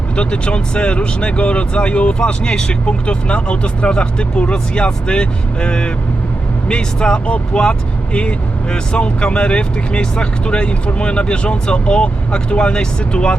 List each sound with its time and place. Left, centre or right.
0.2 s speech: left